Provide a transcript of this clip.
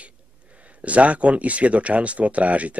Zakon i svjedočanstvo tražite.